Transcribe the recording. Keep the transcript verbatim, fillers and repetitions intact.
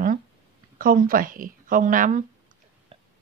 không phẩy không năm.